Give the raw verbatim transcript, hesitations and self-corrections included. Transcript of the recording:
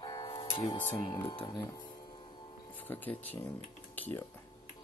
Aqui você muda, tá vendo? Fica quietinho aqui, ó.